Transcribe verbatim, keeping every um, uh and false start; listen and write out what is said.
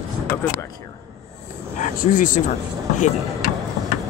Oh, it goes back here. Usually these things aren't hidden.